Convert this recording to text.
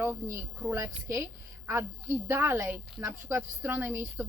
Królewskiej, a i dalej, na przykład w stronę miejscowości.